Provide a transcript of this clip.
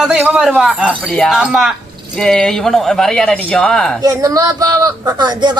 இவன் வருவா. அப்படியா? ஆமா. இவனும் வரையாடா நீயும். என்னம்மா பாவம். இது.